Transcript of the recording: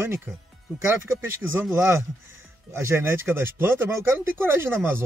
O cara fica pesquisando lá a genética das plantas, mas o cara não tem coragem na Amazônia.